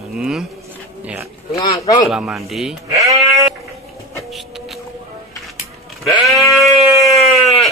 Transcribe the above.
Ya, setelah mandi.